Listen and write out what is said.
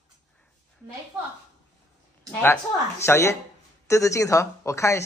没错，没错。小姨，对着镜头，我看一下。